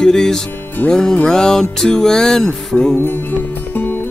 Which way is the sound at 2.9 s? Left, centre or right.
Left.